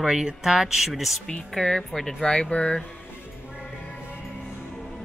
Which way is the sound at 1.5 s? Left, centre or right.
Centre.